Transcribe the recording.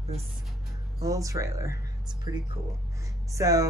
This little trailer. It's pretty cool. So